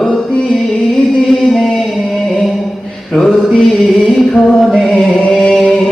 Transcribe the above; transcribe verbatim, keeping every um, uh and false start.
প্রতিদিনে প্রতিক্ষণে।